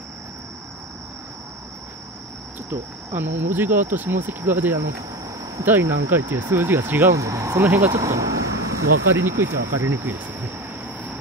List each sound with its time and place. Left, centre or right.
2.7 s speech: right
7.2 s speech: right
7.5 s speech: right
8.0 s a sound: right
9.1 s speech: right